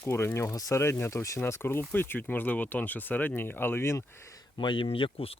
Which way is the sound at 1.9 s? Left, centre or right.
Left.